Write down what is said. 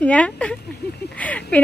Niya.